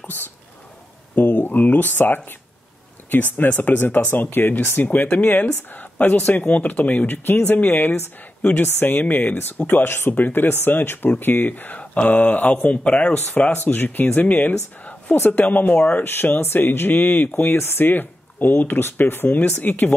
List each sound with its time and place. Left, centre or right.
0.0 s whispering: left
1.1 s speech: left
4.8 s speech: left
7.7 s speech: left
8.4 s speech: left
8.7 s speech: left
13.7 s speech: left
16.0 s speech: left